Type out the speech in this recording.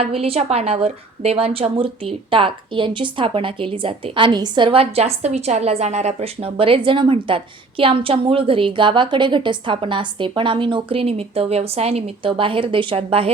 नागवेलीच्या पानावर देवांच्या मूर्ती, टाक यांची स्थापना केली जाते. आणि सर्वात जास्त विचारला जाणारा प्रश्न, बरेच जण म्हणतात की आमच्या मूळ घरी गावाकडे घटस्थापना असते, पण आम्ही नोकरीनिमित्त, व्यवसायानिमित्त बाहेर देशात, बाहेर.